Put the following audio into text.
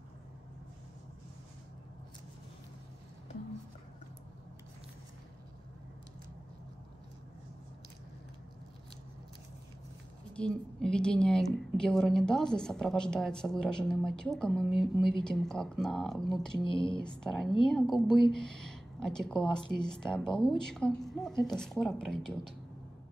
Введение гиалуронидазы сопровождается выраженным отеком. Мы видим, как на внутренней стороне губы отекла слизистая оболочка, но это скоро пройдет.